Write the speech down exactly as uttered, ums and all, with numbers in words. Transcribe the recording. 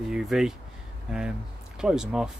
U V, um, close them off.